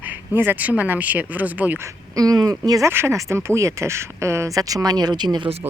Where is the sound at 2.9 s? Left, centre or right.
Right.